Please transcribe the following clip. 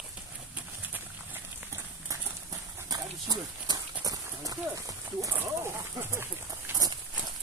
Dankeschön. Danke. Du auch.